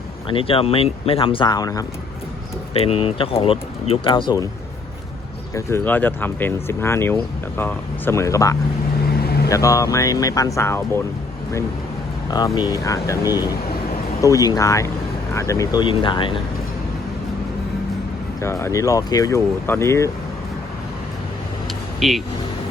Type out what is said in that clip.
อันนี้จะไม่ทำซาวนะครับ เป็นเจ้าของรถยุค 90 ก็คือก็จะทำเป็น 15 นิ้ว แล้วก็เสมอกระบะ แล้วก็ไม่ปั้นซาวบนไม่ ก็มีอาจจะมี ตู้ยิงท้าย อาจจะมีตู้ยิงท้ายนะ ก็อันนี้รอคิวอยู่ตอนนี้ อีก